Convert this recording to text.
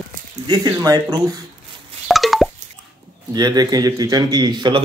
This is my proof. ये देखें, ये किचन की शेल्फ।